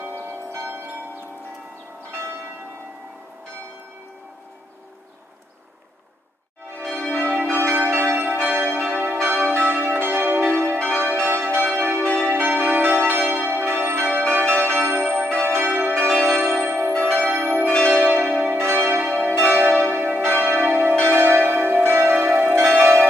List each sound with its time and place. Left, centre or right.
0.0 s change ringing: right
7.5 s change ringing: right
13.6 s church bell: right
13.8 s change ringing: right
15.1 s change ringing: right
15.5 s change ringing: right
15.9 s change ringing: right
19.8 s church bell: right
21.0 s change ringing: right